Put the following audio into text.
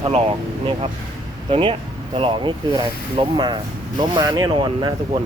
ถลอกเนี่ยครับ ตรงเนี้ยถลอกนี่คืออะไรล้มมาแน่นอนนะทุกคน